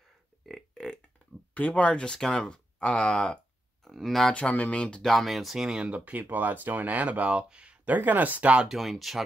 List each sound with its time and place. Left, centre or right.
1.5 s speech: left
2.0 s speech: centre
3.8 s a sound: centre
4.3 s speech: left
5.0 s speech: centre
5.9 s speech: right
6.3 s speech: right
7.8 s speech: right
8.6 s speech: centre